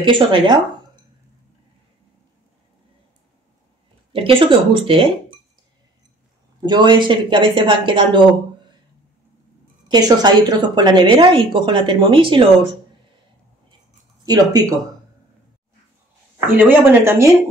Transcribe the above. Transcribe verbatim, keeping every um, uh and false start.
Queso rallado. El queso que os guste, ¿eh? Yo es el que a veces van quedando quesos ahí, trozos por la nevera, y cojo la Thermomix y los, y los pico. Y le voy a poner también